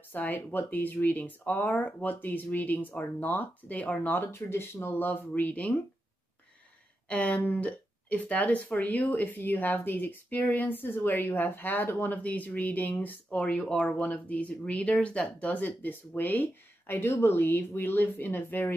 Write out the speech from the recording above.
Website what these readings are, what these readings are not. They are not a traditional love reading. And if that is for you, if you have these experiences where you have had one of these readings, or you are one of these readers that does it this way, I do believe we live in a very